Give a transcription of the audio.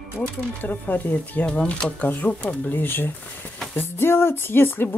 Вот он трафарет, я вам покажу поближе. Сделать, если